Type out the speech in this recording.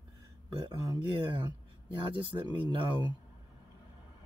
But yeah, y'all just let me know.